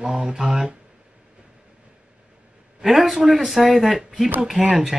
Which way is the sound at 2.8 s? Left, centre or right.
Centre.